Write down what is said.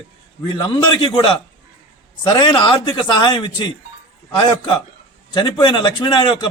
వీళ్ళందరికీ కూడా సరైన ఆర్థిక సహాయం ఇచ్చి ఆ యొక్క చనిపోయిన లక్ష్మీనాయుడు యొక్క